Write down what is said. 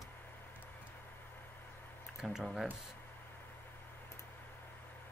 Control S.